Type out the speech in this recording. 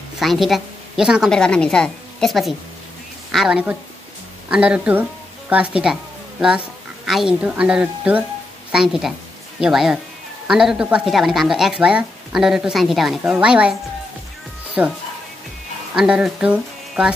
Sine theta. योसँग compare गर्न मिल्छ। त्यसपछि आर भनेको under root two cos theta plus I into under root two sine theta यो भयो। Under root two cos theta भनेको हाम्रो x भयो, under root two sine theta भनेको वाइ भयो। So under root two cos।